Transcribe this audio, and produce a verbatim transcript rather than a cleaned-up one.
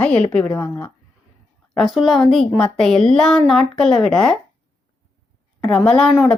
எழுப்பி விடுவாங்களாம். ரசூல்லா வந்து மற்ற எல்லா நாட்களை விட ரமலானோட.